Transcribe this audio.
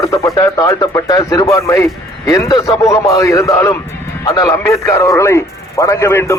தாழ்த்தப்பட்ட சிறுபான்மை எந்த சமூகமாக இருந்தாலும் அண்ணல் அம்பேத்கர் அவர்களை வணங்க வேண்டும்.